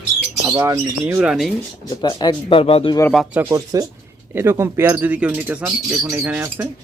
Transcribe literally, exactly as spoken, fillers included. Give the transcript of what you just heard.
আবার new running, যেটা একবার বা দুইবার বাচ্চা করছে, এরকম পেয়ার যদি কেউ নিতে চান, দেখুন এখানে আছে।